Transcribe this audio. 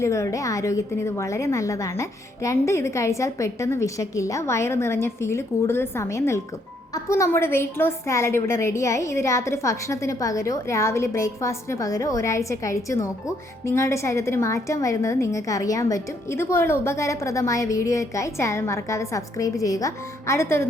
കളുടെ ആരോഗ്യത്തിന് ഇത് വളരെ നല്ലതാണ്. രണ്ട്, ഇത് കഴിച്ചാൽ പെട്ടെന്ന് വിശക്കില്ല, വയറ് നിറഞ്ഞ ഫീല് കൂടുതൽ സമയം നിൽക്കും. അപ്പോൾ നമ്മുടെ weight loss salad ഇവിടെ റെഡിയായി. ഇത് രാത്രി ഭക്ഷണത്തിന് പകരമോ രാവിലെ ബ്രേക്ക്ഫാസ്റ്റിന് പകരമോ ഒരാഴ്ച കഴിച്ചു നോക്കൂ. നിങ്ങളുടെ ശരീരത്തിന് മാറ്റം വരുന്നത് നിങ്ങൾക്ക് അറിയാൻ പറ്റും. ഇതുപോലുള്ള ഉപകാരപ്രദമായ വീഡിയോയ്ക്കായി ചാനൽ മറക്കാതെ സബ്സ്ക്രൈബ് ചെയ്യുക. അടുത്തൊരു